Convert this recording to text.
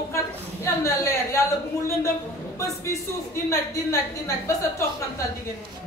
Xat yal na leer, Yàlla bu mu lëndëm. Bés bi suuf di naj di naj di naj ba sa toqantal diggante.